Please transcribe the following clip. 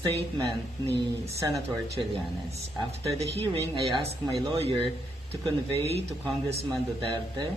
Statement ni Senator Trillanes. After the hearing, I asked my lawyer to convey to Congressman Duterte